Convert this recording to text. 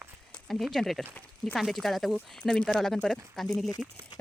आणि हे जनरेटर. ही कांद्याची चाळ आता नवीन करावं लागेल परत, कांदे निघले की.